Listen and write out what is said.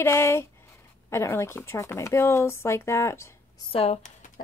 Payday. I don't really keep track of my bills like that. So.